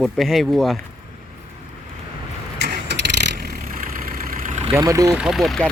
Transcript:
บดไปให้วัว เดี๋ยวมาดูเขาบดกัน